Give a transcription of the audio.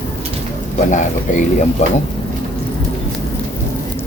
Panalo kay Ili ang bango.